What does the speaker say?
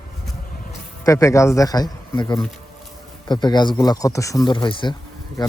পেঁপে গাছ দেখাই, দেখুন পেঁপে গাছগুলা কত সুন্দর হয়েছে। এখানে।